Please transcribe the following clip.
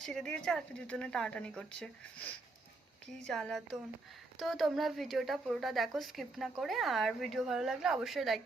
ছিঁড়ে দিয়েছে, আর একটা জুতো নিয়ে টানাটানি করছে, কি জ্বালাতন। তো তোমরা ভিডিওটা পুরোটা দেখো স্কিপ না করে, আর ভিডিও ভালো লাগলে অবশ্যই লাইক।